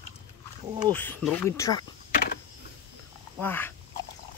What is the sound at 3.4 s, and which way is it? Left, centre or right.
Speech, centre.